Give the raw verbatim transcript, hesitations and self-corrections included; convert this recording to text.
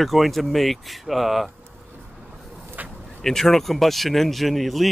They're going to make uh, internal combustion engine illegal.